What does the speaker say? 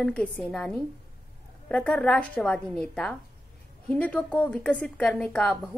के सेनानी, प्रखर राष्ट्रवादी नेता, हिंदुत्व को विकसित करने का।